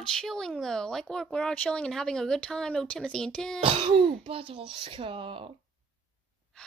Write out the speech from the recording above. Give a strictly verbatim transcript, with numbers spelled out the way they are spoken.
Chilling though. Like, look, we're all chilling and having a good time. No Timothy and Tim. Oh, but Oscar.